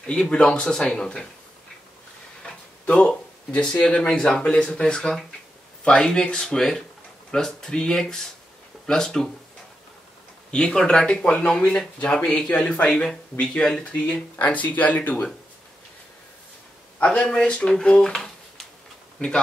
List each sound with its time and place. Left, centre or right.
0.0 s speech: centre
2.4 s a sound: centre
3.8 s speech: centre
10.5 s speech: centre; by 15.2 s left
17.0 s speech: centre